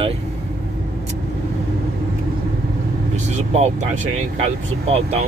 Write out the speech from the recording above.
Ai. Preciso pautar, chegar em casa, preciso pautar.